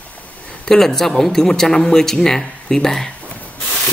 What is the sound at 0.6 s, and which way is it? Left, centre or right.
Speech, centre.